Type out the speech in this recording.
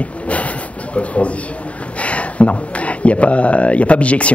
C'est pas transition. Non, il n'y a pas bijection.